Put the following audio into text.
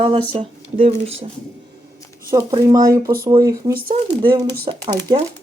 Дивлюся. Все приймаю по своїх місцях, дивлюся, а я.